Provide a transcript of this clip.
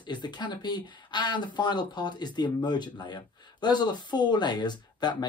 Is the canopy, and the final part is the emergent layer. Those are the four layers that make